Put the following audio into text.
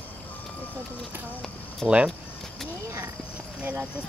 What do you call? A lamp? Yeah. They just.